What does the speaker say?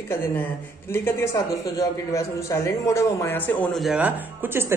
कर देना है। क्लिक करने के साथ दोस्तों जो आपके डिवाइस में जो साइलेंट मोड है वो हमारे यहाँ से ऑन हो जाएगा कुछ इस।